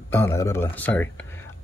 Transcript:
Oh, sorry.